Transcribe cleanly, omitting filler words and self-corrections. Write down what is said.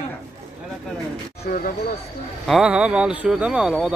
Shu yerda bo'lasizmi? Ha, mali shu yerdaman hali.